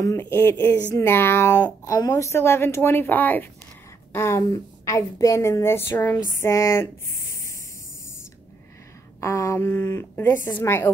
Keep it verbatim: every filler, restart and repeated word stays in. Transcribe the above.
Um, it is now almost eleven twenty-five. Um, I've been in this room since, um, this is my